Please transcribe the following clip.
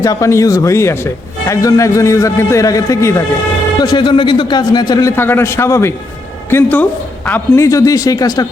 জাপানি ইউজ হয়েই আসে, একজন না একজন ইউজার কিন্তু এর আগে থেকেই থাকে। তো সেই জন্য কিন্তু কাজ ন্যাচারালি থাকাটা স্বাভাবিক। কিন্তু আপনি যদি সেই কাজটা